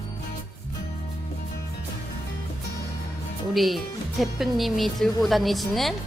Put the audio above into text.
우리 대표님이 들고 다니시는